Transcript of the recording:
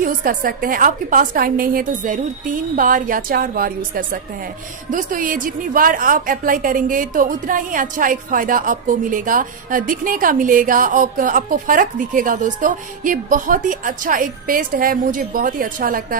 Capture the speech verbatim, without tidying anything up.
Use कर सकते हैं। आपके पास टाइम नहीं है तो ज़रूर तीन बार या चार बार यूज़ कर सकते हैं। दोस्तों ये जितनी बार आप अप्लाई करेंगे तो उतना ही अच्छा एक फ़ायदा आपको मिलेगा, दिखने का मिलेगा और आपको फ़र्क दिखेगा। दोस्तों ये बहुत ही अच्छा एक पेस्ट है, मुझे बहुत ही अच्छा लगता है।